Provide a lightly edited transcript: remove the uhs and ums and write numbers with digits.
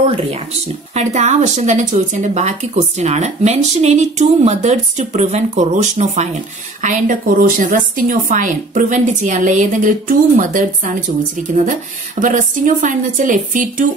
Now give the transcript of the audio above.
Reaction. അടുത്ത ആ വർഷം തന്നെ ചോദിച്ചതിന്റെ ബാക്കി ക്വസ്റ്റ്യൻ ആണ്, mention any two methods to prevent corrosion of iron. അയണിന്റെ corrosion, rusting of iron prevent ചെയ്യാനുള്ള ഏതെങ്കിലും ടു മെത്തേഡ്സ് ആണ് ചോദിച്ചിരിക്കുന്നത്. അപ്പൊ rusting of iron എന്ന് വെച്ചാൽ Fe2